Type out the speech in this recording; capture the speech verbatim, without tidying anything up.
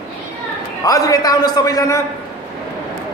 हजुर, यता आउनुहोस् सबैजना।